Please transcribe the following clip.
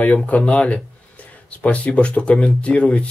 Моем канале. Спасибо, что комментируете.